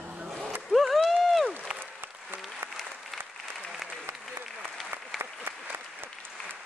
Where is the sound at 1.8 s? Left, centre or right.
Right.